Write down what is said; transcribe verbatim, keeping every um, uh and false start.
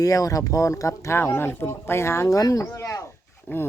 ยวท้าวพรกับท้าวนั่นเพิ่นไปหาเงิน อืม.